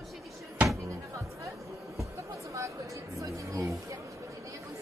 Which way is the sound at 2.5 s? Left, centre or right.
Right.